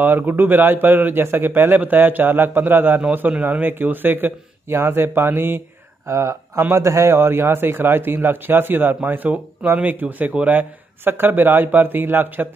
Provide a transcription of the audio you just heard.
और गुड्डू बैराज पर जैसा कि पहले बताया 4,15,999 क्यूसेक यहाँ से पानी आमद है और यहाँ से इखराज 3,86,599 क्यूसेक हो रहा है। सखर बैराज पर 3,36,000।